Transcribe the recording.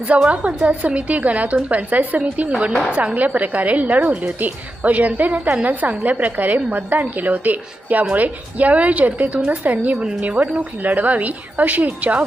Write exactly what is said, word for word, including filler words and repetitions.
जवळा पंचायत समिती गणातून पंचायत समिती निवडणूक चांगल्या प्रकारे लढवली होती व जनतेने त्यांना चांगल्या प्रकारे मतदान केले होते. यामुळे यावेळी जनतेतूनच त्यांनी निवडणूक लढवावी अशी इच्छा.